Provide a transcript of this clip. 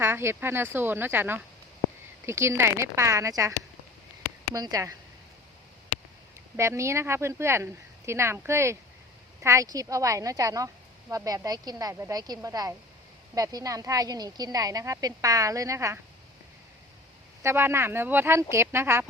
เห็ดพานาโซนเนาะจ้ะเนาะ ที่กินได้ในป่านะจ๊ะ เมืองจ้ะ แบบนี้นะคะ เพื่อนๆที่น้ำเคย ถ่ายคลิปเอาไว้เนาะจ้ะเนาะว่าแบบใดกินได้แบบใดกินบ่ได้ แบบที่น้ำถ่ายอยู่นี่กินได้นะคะ เป็นปลาเลยนะคะ แต่ว่าน้ำเนี่ยว่าท่านเก็บนะคะ